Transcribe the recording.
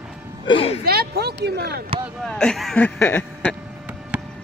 Is that Pokemon?